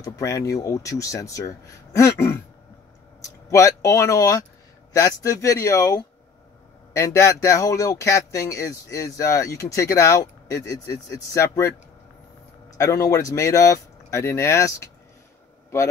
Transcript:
A brand new O2 sensor. But all in all, that's the video. And that whole little cat thing is you can take it out. It's separate. I don't know what it's made of. I didn't ask. But